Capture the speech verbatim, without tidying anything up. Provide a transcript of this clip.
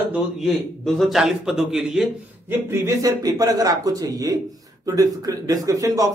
दो ये दो सौ चालीस पदों के लिए ये previous year paper अगर आपको चाहिए तो डिस्क्रिप्शन बॉक्स।